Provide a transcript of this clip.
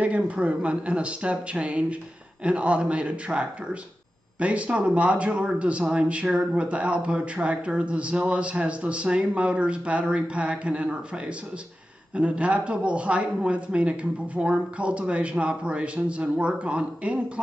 Big improvement and a step change in automated tractors. Based on a modular design shared with the Alpo tractor, the Xellis has the same motors, battery pack, and interfaces. An adaptable height and width mean it can perform cultivation operations and work on inclined.